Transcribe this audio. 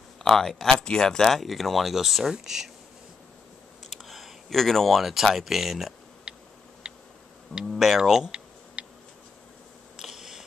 Alright, after you have that, you're going to want to go search. You're going to want to type in barrel.